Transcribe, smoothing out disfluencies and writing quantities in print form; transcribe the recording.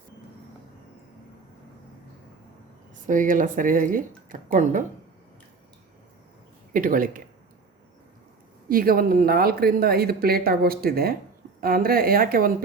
So ಈಗೆಲ್ಲ ಸರಿಯಾಗಿ ತಕ್ಕೊಂಡು ಇಟ್ಕೊಳ್ಳಿಕ್ಕೆ. ಈಗ ಒಂದು 4ರಿಂದ 5 ಪ್ಲೇಟ್ ಆಗುವಷ್ಟಿದೆ. ಅಂದರೆ ಯಾಕೆ ಒಂದು